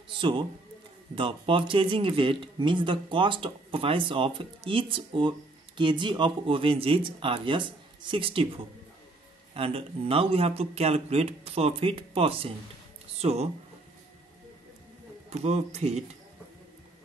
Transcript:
So the purchasing rate means the cost price of each kg of orange is Rs 64. And now we have to calculate profit percent. So profit